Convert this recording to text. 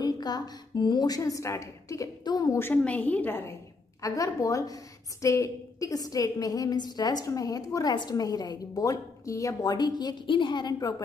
का motion start है, ठीक है, तो वो मोशन में ही रह रही है। अगर ball static state में है, मीन्स रेस्ट में है, तो वो रेस्ट में ही रहेगी। बॉल की या बॉडी की एक इनहेरेंट प्रॉपर्टी।